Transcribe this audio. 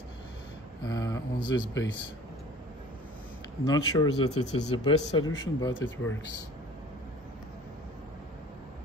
on this base. Not sure that it is the best solution, but it works.